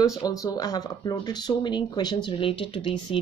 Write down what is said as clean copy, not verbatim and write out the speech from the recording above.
Also, I have uploaded so many questions related to these.